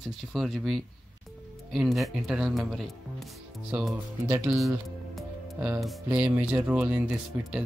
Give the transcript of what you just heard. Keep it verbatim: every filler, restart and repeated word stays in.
sixty-four G B in the internal memory. So that will uh, play a major role in this bit.